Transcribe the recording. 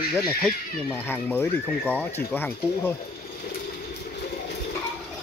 Rất là thích, nhưng mà hàng mới thì không có, chỉ có hàng cũ thôi.